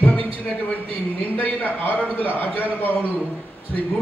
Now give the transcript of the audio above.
భవించినటువంటి నిండైన 6 అడుగుల ఆజానుబాహుడు శ్రీ.